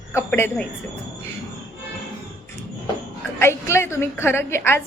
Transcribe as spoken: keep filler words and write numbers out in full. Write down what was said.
कपडे धुवायचे. ऐकलंय तुम्ही खरं की आज.